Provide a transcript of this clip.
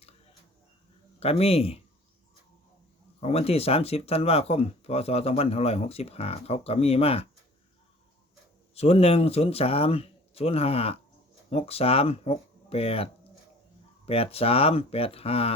ก็มี ของวันที่ 30 ธันวาคม พ.ศ. 2565 เขาก็มีมา 01 03 05 63 68 83 85